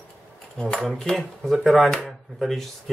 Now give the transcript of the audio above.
Вот замки запирания металлические.